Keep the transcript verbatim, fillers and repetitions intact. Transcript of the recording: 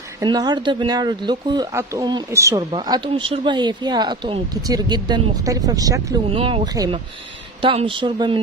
النهاردة بنعرض لكم أطقم الشوربة. أطقم الشوربة هي فيها أطقم كتير جدا مختلفة في شكل ونوع وخامة. طقم الشوربة من.